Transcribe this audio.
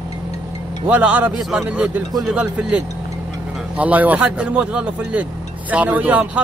ولا عربي يطلع من اللد، الكل يضل في اللد. الله يوفقك. لحد الموت يضلوا في اللد. إحنا وياهم حرب.